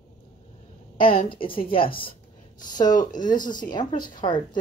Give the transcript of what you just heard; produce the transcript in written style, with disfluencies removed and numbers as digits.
And it's a yes. So this is the Empress card.